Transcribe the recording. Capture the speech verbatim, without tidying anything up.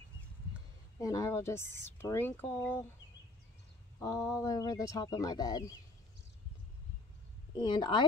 And I will just sprinkle all over the top of my bed. And I